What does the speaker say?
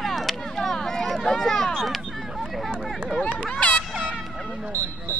That's a good treat for the next, by the way. Yeah, it was good. I don't know.